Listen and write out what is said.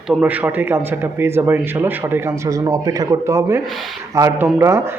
তোমরা সঠিক আনসারটা পেয়ে যাবে ইনশাল্লাহ। সঠিক আনসারের জন্য অপেক্ষা করতে হবে। আর তোমরা